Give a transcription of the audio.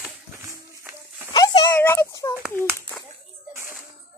I said right for me.